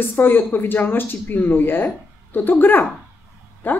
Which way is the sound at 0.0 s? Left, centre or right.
Left.